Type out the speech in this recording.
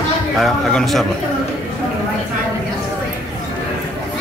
A conocerlo.